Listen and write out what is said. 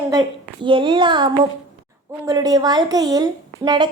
எல்லாமும் உங்களுடைய வாழ்க்கையில் நடக்க.